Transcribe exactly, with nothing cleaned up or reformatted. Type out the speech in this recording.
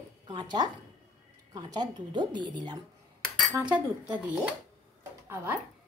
কাঁচা কাঁচা দুধও দিয়ে দিলাম। কাঁচা দুধটা দিয়ে আবার।